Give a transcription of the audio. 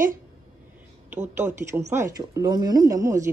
Xuuxxoo itti cuunfaa jechuudha. ሎሚውንም ደግሞ እዚህ።